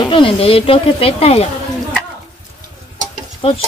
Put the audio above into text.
Cái này để cho cái bé tay ạ.